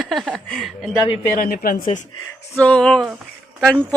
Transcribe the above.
Ang dami pera ni Francis. So, thankful.